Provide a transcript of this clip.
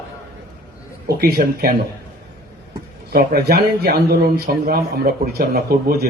Occasion কেন? তো আপনারা জানেন যে আন্দোলন সংগ্রাম আমরা পরিচালনা করব, যে।